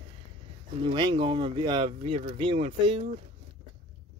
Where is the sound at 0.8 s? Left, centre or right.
Centre.